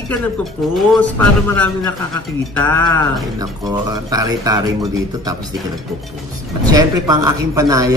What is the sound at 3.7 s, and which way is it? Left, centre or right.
Speech, centre.